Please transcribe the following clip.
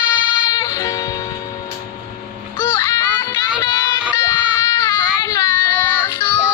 Ku akan bertahan walau.